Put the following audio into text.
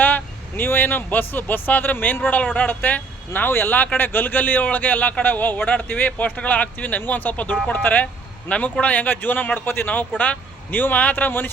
ನೀವು ಏನೋ ಬಸ್ ಆದರೆ ಮೇನ್ ರೋಡಲ್ಲಿ ಓಡಾಡುತ್ತೆ. ನಾವು ಎಲ್ಲ ಕಡೆ ಗಲ್ಗಲ್ಲಿ ಒಳಗೆ ಎಲ್ಲ ಕಡೆ ಓಡಾಡ್ತೀವಿ, ಪೋಸ್ಟ್ಗಳು ಹಾಕ್ತೀವಿ. ನಮಗೂ ಒಂದು ಸ್ವಲ್ಪ ದುಡ್ಡು ಕೊಡ್ತಾರೆ, ನಮಗೂ ಕೂಡ ಹೆಂಗ ಜೀವನ ಮಾಡ್ಕೋತೀವಿ ನಾವು ಕೂಡ. ನೀವು ಮಾತ್ರ ಮನುಷ್ಯ.